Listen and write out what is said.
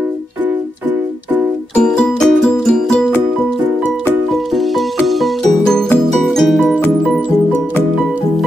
(no speech)